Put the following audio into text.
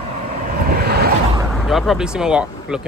Y'all probably see my walk looking.